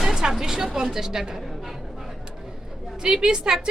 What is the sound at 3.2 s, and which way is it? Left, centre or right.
Speech, right.